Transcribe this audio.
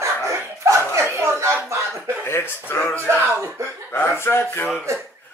Extraordinar. Așa că.